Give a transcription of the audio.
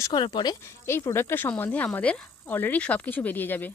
করার পরে এই প্রোডাক্টটা সম্বন্ধে আমাদের অলরেডি সব কিছু বেরিয়ে যাবে।